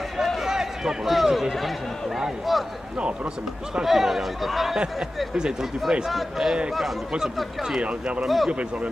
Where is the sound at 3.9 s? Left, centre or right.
Centre.